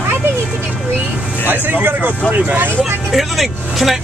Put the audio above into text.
I think you could do 3. I say you got to go 3, man. Well, here's the thing. Can I?